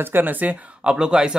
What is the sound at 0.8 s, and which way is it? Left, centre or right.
Speech, centre.